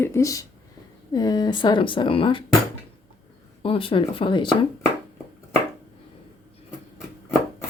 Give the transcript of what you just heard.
Bir diş sarımsağım var. Onu şöyle ufalayacağım.